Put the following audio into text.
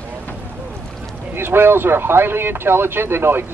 These whales are highly intelligent. They know